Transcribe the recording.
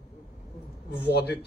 Voditi.